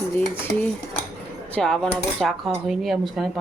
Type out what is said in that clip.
দিয়েছি, চা বানাবো, চা খাওয়া হয়নি। আর মুস্কানের।